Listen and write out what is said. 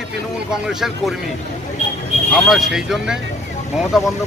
তৃণমূল কংগ্রেসের কর্মী, আমরা সেই জন্যে মমতা।